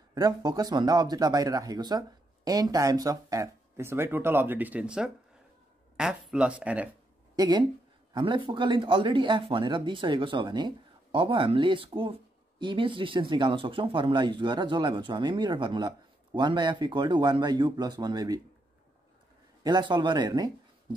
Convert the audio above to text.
र फोकसभन्दा अब्जेक्टलाई बाहिर राखेको छ an times of F. त्यसो भए total object distance छ F plus NF. Eigen हामीलाई focal length already F भनेर दिइसकेको छ भने अब हामीले यसको इमेज डिस्टेन्स निकाल्न सक्छौँ फर्मुला युज गरेर, जसलाई भन्छौँ हामी mirror formula. 1 by F equal to 1 by U plus 1 by V। यसलाई सल्भ गरेर हेर्ने।